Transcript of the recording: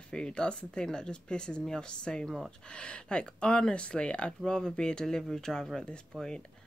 Food. That's the thing that just pisses me off so much. Like, honestly, I'd rather be a delivery driver at this point.